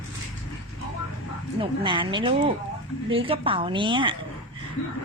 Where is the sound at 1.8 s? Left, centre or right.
Centre.